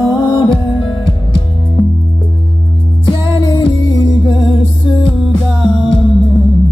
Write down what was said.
이제는 읽을 수가 없는.